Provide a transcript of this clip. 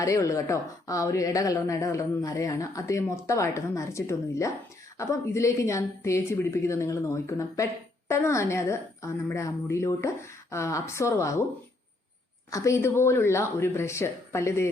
നരയുള്ളൂ കേട്ടോ. ആ ഒരു ഇട കലർന്ന നരയാണ്. അദ്ദേഹം മൊത്തമായിട്ടൊന്നും നരച്ചിട്ടൊന്നുമില്ല. അപ്പം ഇതിലേക്ക് ഞാൻ തേച്ച് പിടിപ്പിക്കുന്നത് നിങ്ങൾ നോക്കണം. പെട്ടെന്ന് തന്നെ അത് നമ്മുടെ ആ മുടിയിലോട്ട് അബ്സോർവ് ആകും. അപ്പോൾ ഇതുപോലുള്ള ഒരു ബ്രഷ് പല്ല്.